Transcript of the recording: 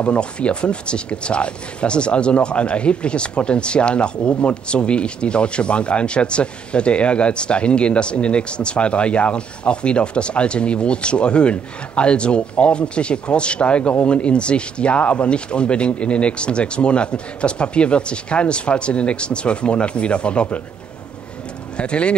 Aber noch 4,50 gezahlt. Das ist also noch ein erhebliches Potenzial nach oben und so wie ich die Deutsche Bank einschätze, wird der Ehrgeiz dahin gehen, das in den nächsten 2, 3 Jahren auch wieder auf das alte Niveau zu erhöhen. Also ordentliche Kurssteigerungen in Sicht, ja, aber nicht unbedingt in den nächsten 6 Monaten. Das Papier wird sich keinesfalls in den nächsten 12 Monaten wieder verdoppeln. Herr Thelenius.